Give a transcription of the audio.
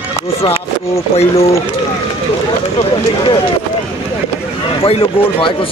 दोस्रो हाफको पहिलो गोल भएको।